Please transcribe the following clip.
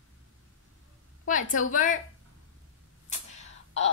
What, it's over?